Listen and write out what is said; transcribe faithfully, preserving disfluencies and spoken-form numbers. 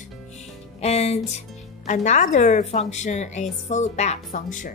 And another function is fold back function.